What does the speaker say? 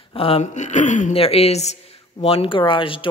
There is one garage door.